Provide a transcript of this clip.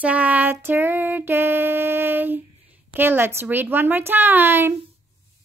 Saturday. Okay, let's read one more time.